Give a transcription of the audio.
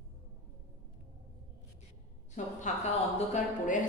সব ফাঁকা অন্ধকার পড়ে।